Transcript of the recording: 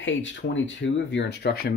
Page 22 of your instruction